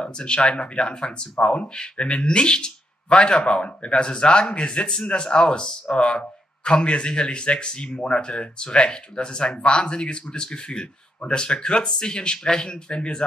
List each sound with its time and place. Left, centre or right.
0.0 s speech: left
3.4 s speech: left